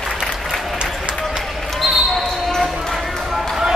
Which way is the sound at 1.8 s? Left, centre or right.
Centre.